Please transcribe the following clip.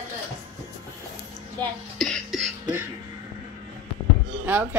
Thank you. Okay.